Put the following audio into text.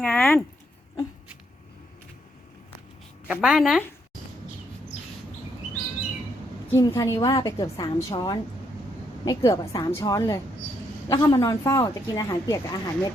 งาน กลับบ้านนะ กินคานิว่าไปเกือบ3ช้อน ไม่เกือบอะ3ช้อนเลย แล้วเข้ามานอนเฝ้าจะกินอาหารเปียกกับอาหารเม็ด